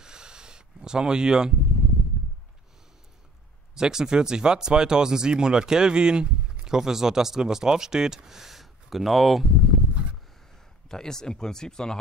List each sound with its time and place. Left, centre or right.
0.0 s a sound: centre
3.7 s speech: centre
10.9 s speech: centre